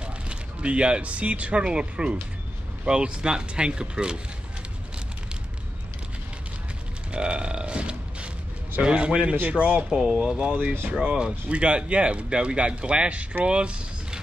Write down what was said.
The sea turtle approved. Well, it's not tank approved. So who's winning the straw poll of all these straws? We got glass straws.